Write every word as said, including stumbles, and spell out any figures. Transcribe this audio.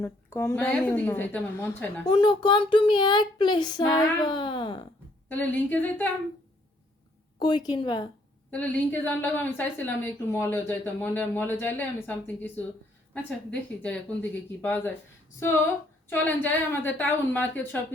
মানে কম দামিও না। এত দিকে যাইতে আমার মন চায় না। অন্য কম তুমি এক প্লেস আইবা। তাহলে লিঙ্কে যাইতাম। কই কিনবা? তাহলে লিঙ্কে যাওয়ার লাগবে। আমি চাইছিলাম একটু মলেও যাইতাম, মলে মলে যাইলে আমি সামথিং কিছু, আচ্ছা দেখি যাই কোন দিকে কি পাওয়া যায়। সো চলেন যাই, আমাদের টাউন মার্কেট সব।